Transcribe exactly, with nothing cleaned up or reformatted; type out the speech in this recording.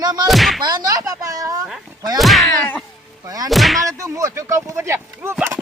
ના મારે તું ભયા ના બાપા, ભયા ભયા ના મારે તું. મોટું કહું પોપટિયા.